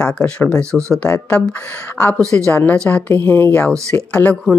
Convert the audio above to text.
आकर्षण महसूस होता है। तब आप उसे जानना चाहते हैं या उससे अलग होना।